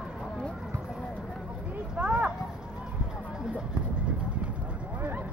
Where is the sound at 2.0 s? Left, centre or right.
Centre.